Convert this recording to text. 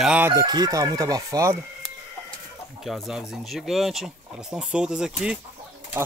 Aqui, tava muito abafado. Aqui as aves gigantes, elas estão soltas aqui. A